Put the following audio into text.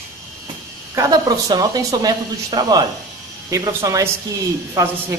Cada profissional tem seu método de trabalho. Tem profissionais que fazem esse